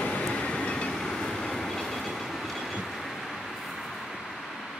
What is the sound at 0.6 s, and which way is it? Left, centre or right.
Train, left.